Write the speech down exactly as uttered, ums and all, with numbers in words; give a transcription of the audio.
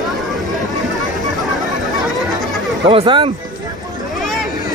¿Cómo están?